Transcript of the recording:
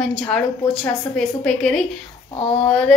झाड़ू पोछा सफाई सुफाई करी और।